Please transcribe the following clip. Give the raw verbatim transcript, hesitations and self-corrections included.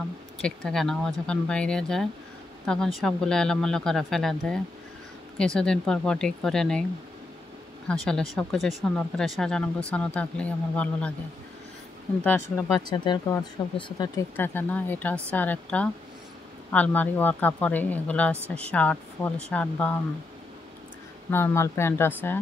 ঠিক থাকে না। ও যখন বাইরে যায় তখন সবগুলো এলোমেলো করে ফেলে দেয়। কিছুদিন পর পর ঠিক করে নেই। আসলে সব কিছু সুন্দর করে সাজানো গোছানো থাকলেই আমার ভালো লাগে, কিন্তু আসলে বাচ্চাদের ঘর সব কিছু তো ঠিক থাকে না। এটা হচ্ছে আর একটা আলমারি, ওর কাপড়ে এগুলো আছে shirt, full shirt বা নর্মাল প্যান্ট আছে।